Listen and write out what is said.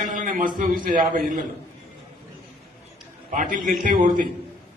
నేను మస్తు చూసిన 50 ఏళ్లలో పార్టీలు గెలితే ఓడతాయి.